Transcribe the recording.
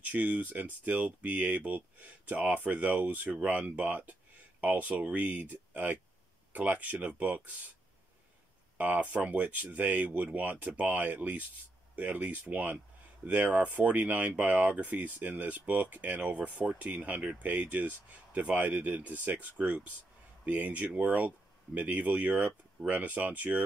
Choose and still be able to offer those who run but also read a collection of books from which they would want to buy at least one. There are 49 biographies in this book and over 1,400 pages divided into six groups: the ancient world, medieval Europe, Renaissance Europe,